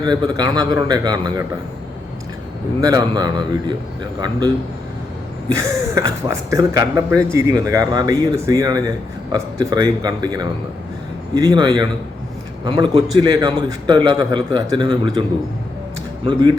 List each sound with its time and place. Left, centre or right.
0.0 s speech: centre
2.8 s speech: centre
5.5 s a man's voice: centre
16.2 s a man's voice: centre